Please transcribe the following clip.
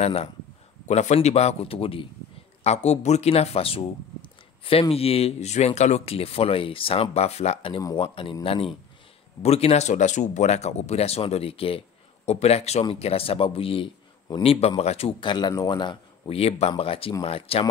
Na kunnafoni dibaa ko cogo di? A ko Burkina Faso, fɛn min ye juin kalo tile fɔlɔ ye san 2024, Burkina sɔrɔdasiw bɔra ka opération dɔ de kɛ, opération min kɛra sababu ye u ni banbagaciw karila ɲɔgɔn na, u ye banbagaci maa caman.